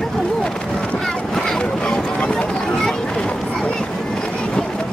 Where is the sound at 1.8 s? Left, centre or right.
Left.